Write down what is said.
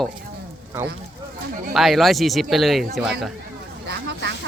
เอาไป 140 ไปเลยสิวัตร สามเขาสาม